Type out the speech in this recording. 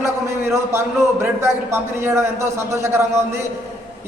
మేము ఈరోజు పండ్లు, బ్రెడ్ ప్యాకెట్ పంపిణీ చేయడం ఎంతో సంతోషకరంగా ఉంది.